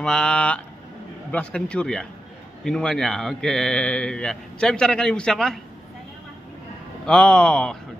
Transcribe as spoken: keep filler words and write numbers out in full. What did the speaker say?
Sama beras kencur ya minumannya. Oke ya. Saya bicarakan ibu siapa? Oh.